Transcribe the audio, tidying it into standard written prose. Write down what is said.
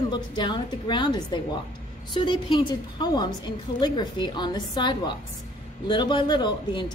Looked down at the ground as they walked, so they painted poems in calligraphy on the sidewalks. Little by little, the